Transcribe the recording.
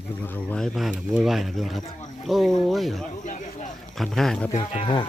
มันก็ไว้มาแล้วโวยวายนะพี่น้องครับ โอ้ยครับ 1,500 ครับพี่น้อง 1,500